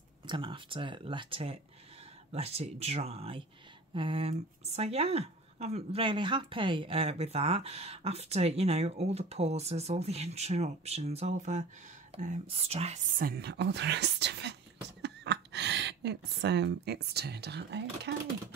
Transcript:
I'm gonna have to let it dry. So yeah, I'm really happy with that. After, you know, all the pauses, all the interruptions, all the stress and all the rest of it, it's turned out okay.